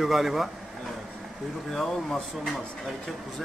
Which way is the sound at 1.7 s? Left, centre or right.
Centre.